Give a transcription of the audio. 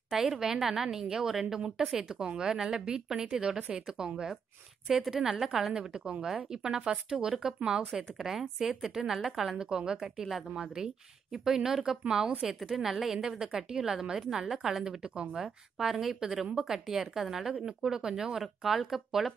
தயிர் வேண்டான்னா நீங்கள் ஒரு 2 முட்டை சேர்த்துக்கோங்க. நல்லா பீட் பண்ணிவிட்டு இதோட சேர்த்துக்கோங்க. சேர்த்துட்டு நல்லா கலந்து விட்டுக்கோங்க. இப்போ நான் ஃபஸ்ட்டு 1 கப் மாவு சேர்த்துக்கிறேன். சேர்த்துட்டு நல்லா கலந்துக்கோங்க, கட்டி இல்லாத மாதிரி. இப்போ இன்னொரு கப் மாவும் சேர்த்துட்டு நல்லா எந்த வித கட்டியும் இல்லாத மாதிரி நல்லா கலந்து விட்டுக்கோங்க. பாருங்கள், இப்போ இது ரொம்ப கட்டியாக இருக்குது. அதனால இன்னும் கூட கொஞ்சம் ஒரு 1/4 கப் போல்.